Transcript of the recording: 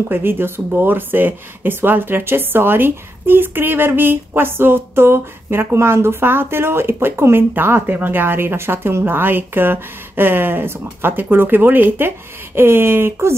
Video su borse e su altri accessori, di iscrivervi qua sotto, mi raccomando, fatelo, e poi commentate, magari lasciate un like, insomma fate quello che volete, e così.